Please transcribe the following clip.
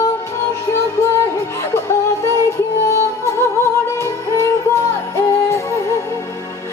相过，我欲叫你替我的。